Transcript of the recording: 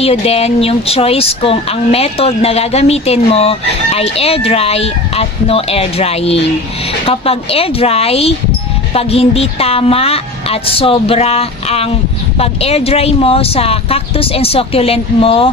Din yung choice kung ang method na gagamitin mo ay air dry at no air drying. Kapag air dry, pag hindi tama at sobra ang pag air dry mo sa cactus and succulent mo,